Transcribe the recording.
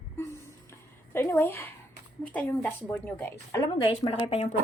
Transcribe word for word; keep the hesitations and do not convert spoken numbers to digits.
So anyway, musta yung dashboard nyo, guys? Alam mo guys, malaki pa yung